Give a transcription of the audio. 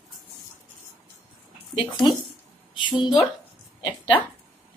দেখুন সুন্দর একটা।